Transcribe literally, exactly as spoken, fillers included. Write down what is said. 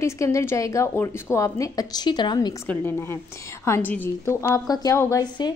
इसके अंदर जाएगा और इसको आपने अच्छी तरह मिक्स कर लेना है। हाँ जी जी, तो आपका क्या होगा इससे।